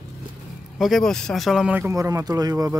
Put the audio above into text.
Oke bos, assalamualaikum warahmatullahi wabarakatuh.